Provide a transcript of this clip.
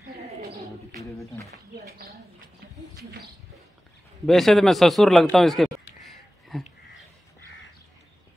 वैसे तो मैं ससुर लगता हूँ इसके।